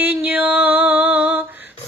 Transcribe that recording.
Niño.